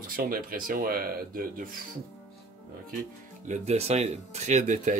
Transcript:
Production d'impression de fou. Ok? Le dessin est très détaillé.